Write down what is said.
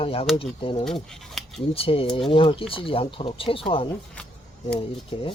약을 줄 때는 인체에 영향을 끼치지 않도록 최소한 이렇게.